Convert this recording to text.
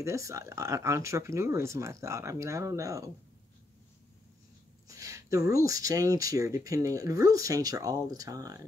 That's entrepreneurism, I thought. I mean, I don't know. The rules change here the rules change here all the time.